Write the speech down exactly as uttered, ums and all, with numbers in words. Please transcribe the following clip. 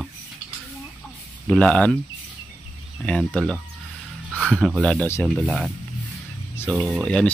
Dulaan? Ayan tol, oh. Wala daw siyang dulaan. So, ayan.